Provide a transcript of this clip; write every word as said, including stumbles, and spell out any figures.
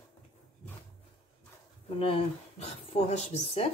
ما نخفوهاش بزاف.